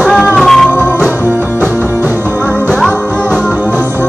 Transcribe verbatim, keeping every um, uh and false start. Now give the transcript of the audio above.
Find out.